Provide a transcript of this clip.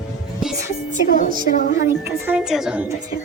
사진 찍어주라고 하니까 사진 찍어줬는데 제가.